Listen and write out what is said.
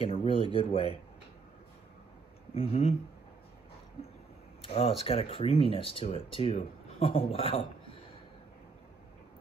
In a really good way. Mm-hmm. Oh, it's got a creaminess to it too. Oh, wow.